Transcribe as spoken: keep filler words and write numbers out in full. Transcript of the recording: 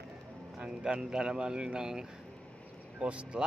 Ang ganda naman ng coastline.